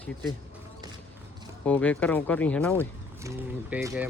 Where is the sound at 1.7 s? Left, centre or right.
Centre.